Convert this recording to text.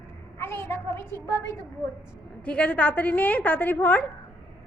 আরে এই দেখো, আমি ঠিকভাবেই তো ভরছি। ঠিক আছে, তাড়াতাড়ি নে, তাড়াতাড়ি ভর।